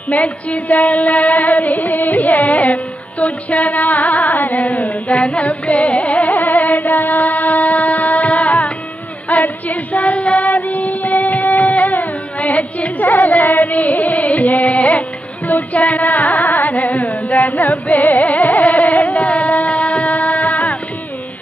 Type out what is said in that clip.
ಮೆಚ್ಚಿಸಲರಿಯೇ ತುಚ್ಛನಾನಂದನ ಬೇಡ. ಅರ್ಚಿಸಲರಿಯೇ ಮೆಚ್ಚಿಸಲರಿಯೇ ತುಚ್ಛನಾನಂದನ ಬೇಡ.